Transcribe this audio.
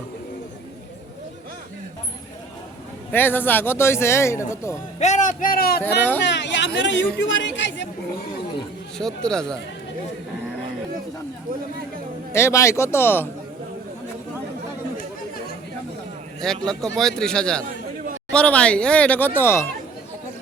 এ চাচা, কত হয়েছে? এটা কত? ফেরত ফেরত। ফেরত? আপনারা ইউটিউবারে খাইছে। 70,000। এ ভাই, কত? 1,35,000। বড় ভাই, এটা কত?